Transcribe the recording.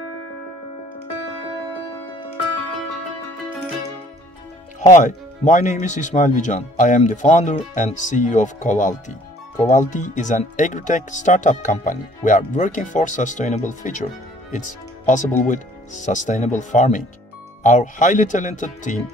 Hi, my name is Ismail Vijan. I am the founder and CEO of Kovalti. Kovalti is an agri-tech startup company. We are working for sustainable future. It's possible with sustainable farming. Our highly talented team